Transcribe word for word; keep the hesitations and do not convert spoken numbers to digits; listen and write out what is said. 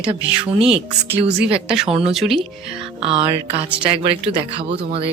এটা ভীষণই এক্সক্লুসিভ একটা স্বর্ণচুরি, আর কাজটা একবার একটু দেখাবো তোমাদের।